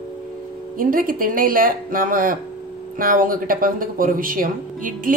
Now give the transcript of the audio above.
இன்றைக்கு திண்ணையில் நான் உங்ககிட்ட பகிர்ந்துக்க போகிற விஷயம், இட்லி.